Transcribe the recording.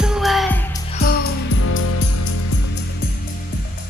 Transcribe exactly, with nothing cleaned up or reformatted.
The way home.